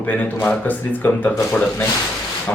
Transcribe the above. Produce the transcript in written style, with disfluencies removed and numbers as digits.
रुपयाने तुम्हाला कसलीच कमतरता पडत नाही.